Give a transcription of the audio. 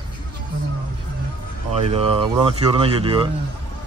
Çıkalım abi şuraya. Hayda, buranın Fiorino geliyor.